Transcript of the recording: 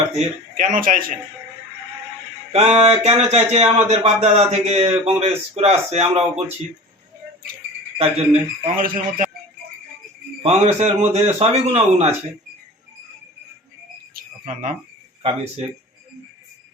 প্রার্থী। কেন চাইছেন? কেন চাইছে? আমাদের বাপদাদা থেকে কংগ্রেস করে আসছে, আমরাও করছি, তার জন্যে। কংগ্রেসের মধ্যে? কংগ্রেসের মধ্যে সবই গুণাগুণ আছে। আপনার নাম? কাবির শেখ।